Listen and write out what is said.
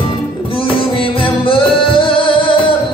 Do you remember?